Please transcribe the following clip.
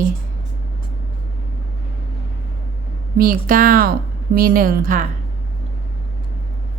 มี 9 มี 1 ค่ะ